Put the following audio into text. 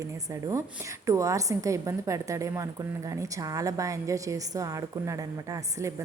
తినేసాడు. 2 hours ఇంకా ఇబ్బంది పెడతాడేమో అనుకున్నాను, కానీ చాలా బాగా ఎంజాయ్ చేస్తూ ఆడుకున్నాడు అనమాట. అస్సలు ఇబ్బంది.